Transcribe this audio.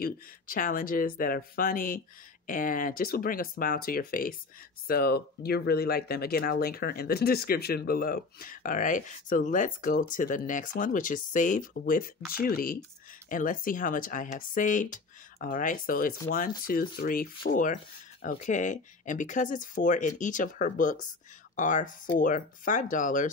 Cute challenges that are funny and just will bring a smile to your face. So you'll really like them. Again, I'll link her in the description below. All right. So let's go to the next one, which is Save with Judy. And let's see how much I have saved. All right. So it's 1, 2, 3, 4. Okay. And because it's 4 and each of her books are for $5.